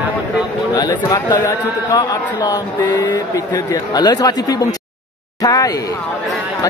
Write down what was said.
ឥឡូវសេវាទៅជួយតកអត់ឆ្លងទេពីធឿនទៀតឥឡូវសេវាទី2បងឆាយ។